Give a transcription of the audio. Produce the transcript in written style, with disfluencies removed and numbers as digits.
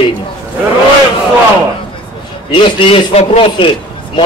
Героям слава! Если есть вопросы,